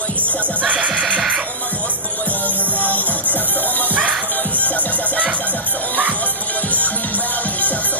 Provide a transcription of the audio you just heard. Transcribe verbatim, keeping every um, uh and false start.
Shout, shout, shout, shout, shout, shout to all my lost boys. Shout to all my lost boys. Shout, shout, shout, shout, shout, shout to all my lost boys. We rowdy. Shout to